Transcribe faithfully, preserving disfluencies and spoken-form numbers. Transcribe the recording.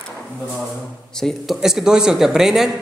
सही। तो इसके दो हिस्से होते हैं, ब्रेन एंड।